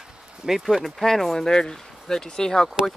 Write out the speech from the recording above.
Me putting a panel in there to let you see how quick.